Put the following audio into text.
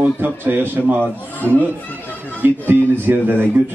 Ortakça yaşama arzusunu gittiğiniz yerlere götür.